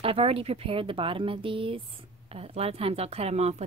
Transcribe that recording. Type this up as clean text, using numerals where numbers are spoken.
I've already prepared the bottom of these. A lot of times I'll cut them off with